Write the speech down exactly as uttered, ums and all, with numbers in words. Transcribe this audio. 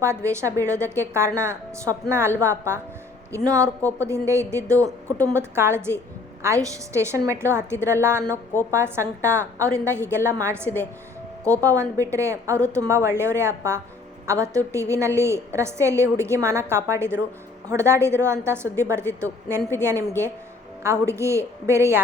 ದ್ವೇಷ ಬೀಳೋದಕ್ಕೆ ಕಾರಣ ಸ್ವಪ್ನ ಅಲ್ವಾ ಅಪ್ಪ? ಇನ್ನೂ ಅವ್ರ ಕೋಪದ ಹಿಂದೆ ಇದ್ದಿದ್ದು ಕುಟುಂಬದ ಕಾಳಜಿ. ಆಯುಷ್ ಸ್ಟೇಷನ್ ಮೆಟ್ಲು ಹತ್ತಿದ್ರಲ್ಲ ಅನ್ನೋ ಕೋಪ, ಸಂಕಟ ಅವರಿಂದ ಹೀಗೆಲ್ಲ ಮಾಡಿಸಿದೆ. ಕೋಪ ಒಂದು ಬಿಟ್ಟರೆ ಅವರು ತುಂಬ ಒಳ್ಳೆಯವರೇ ಅಪ್ಪ. ಅವತ್ತು ಟಿವಿನಲ್ಲಿ ರಸ್ತೆಯಲ್ಲಿ ಹುಡುಗಿ ಮಾನ ಕಾಪಾಡಿದರು, ಹೊಡೆದಾಡಿದರು ಅಂತ ಸುದ್ದಿ ಬರ್ತಿತ್ತು, ನೆನಪಿದೆಯಾ ನಿಮಗೆ? ಆ ಹುಡುಗಿ ಬೇರೆ ಯಾರೋ.